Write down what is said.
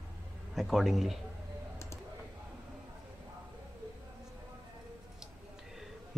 accordingly.